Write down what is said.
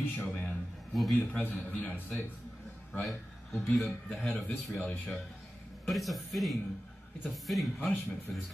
Show man will be the president of the United States, right? Will be the head of this reality show. But it's a fitting punishment for this.